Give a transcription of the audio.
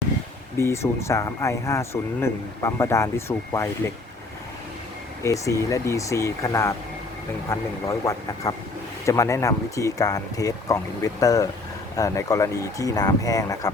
B03 I501 ปั๊มบาดาลบิสูไฟเหล็ก AC และ DC ขนาด 1,100 วัตต์นะครับ จะมาแนะนำวิธีการ test กล่องอินเวอร์เตอร์ ในกรณีที่น้ำแห้งนะครับ